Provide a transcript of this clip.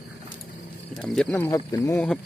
ยามเบ็ดน้ำครับเป็นหมู่ครับ